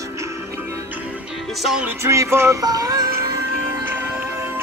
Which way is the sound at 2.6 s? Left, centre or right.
Right.